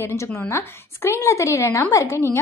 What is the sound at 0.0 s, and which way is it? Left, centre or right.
A woman's voice, left.